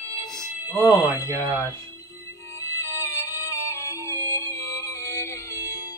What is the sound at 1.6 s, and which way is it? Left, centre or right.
Music, left.